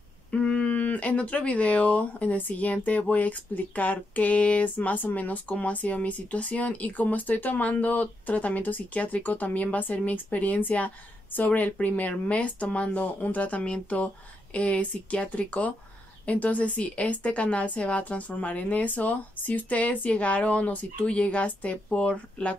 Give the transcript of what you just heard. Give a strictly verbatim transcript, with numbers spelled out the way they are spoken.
Mm, en otro video, en el siguiente, voy a explicar qué es más o menos cómo ha sido mi situación, y como estoy tomando tratamiento psiquiátrico, también va a ser mi experiencia sobre el primer mes tomando un tratamiento eh, psiquiátrico. Entonces sí, este canal se va a transformar en eso. Si ustedes llegaron o si tú llegaste por la